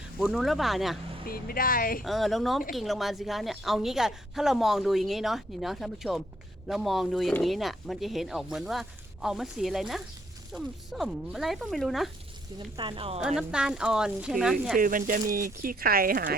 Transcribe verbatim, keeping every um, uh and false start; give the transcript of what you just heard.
บนนู้นแล้วเปล่าเนี่ย ปีนไม่ได้ เออลองโน้มกิ่งลงมาสิคะเนี่ยเอางี้กันถ้าเรามองดูอย่างนี้เนาะนี่เนาะท่านผู้ชม เรามองดูอย่างนี้เนี่ยมันจะเห็นออกเหมือนว่าออกมาสีอะไรนะส้มส้มอะไรก็ไม่รู้นะ สีน้ำตาลอ่อน เออน้ำตาลอ่อนใช่ไหมเนี่ย คือมันจะมีขี้ไคลหาย